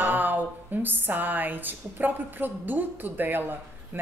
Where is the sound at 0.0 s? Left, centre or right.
Right.